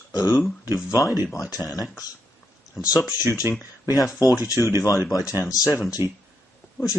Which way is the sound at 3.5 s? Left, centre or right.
Right.